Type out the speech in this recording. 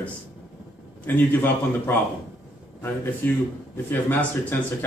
And you give up on the problem, right? If you have mastered tensor